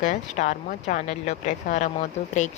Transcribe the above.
Star మా ఛానల్లో ప్రసారమవుతూ.